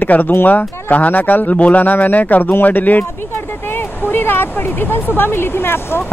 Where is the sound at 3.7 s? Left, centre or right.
Left.